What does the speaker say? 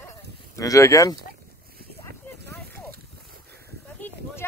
You do it again? He's actually a nice horse.